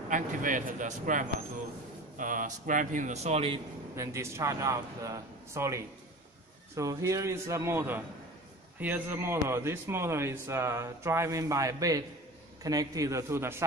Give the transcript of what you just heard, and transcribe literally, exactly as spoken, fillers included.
Activate the scraper to uh, scraping the solid, then discharge out the solid. So here is the motor. Here's the motor. This motor is uh, driving by a bit connected to the shaft.